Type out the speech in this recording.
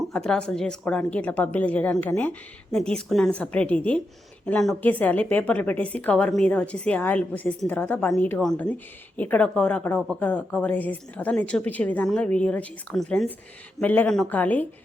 అత్రాసులు చేసుకోవడానికి, ఇట్లా పబ్బీలు చేయడానికనే నేను తీసుకున్నాను సపరేట్. ఇది ఇలా నొక్కేసేయాలి. పేపర్లు పెట్టేసి కవర్ మీద వచ్చేసి ఆయిల్ పూసేసిన తర్వాత బాగా నీట్గా ఉంటుంది. ఇక్కడ కవర్, అక్కడ ఒక కవర్ వేసేసిన తర్వాత నేను చూపించే విధానంగా వీడియోలో చేసుకోండి ఫ్రెండ్స్. మెల్లగా నొక్కాలి.